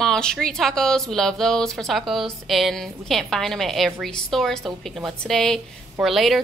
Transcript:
Small street tacos, we love those for tacos, and we can't find them at every store, so we picked them up today for later.